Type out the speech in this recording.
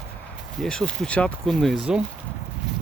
Я йшов спочатку низом.